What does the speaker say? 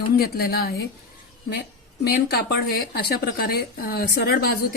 घेऊन घेतलेला आहे. मेन कापड हे अशा प्रकारे सरळ बाजू.